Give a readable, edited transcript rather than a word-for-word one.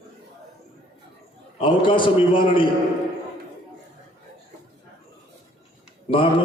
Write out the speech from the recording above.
అవకాశం ఇవ్వాలని నాకు.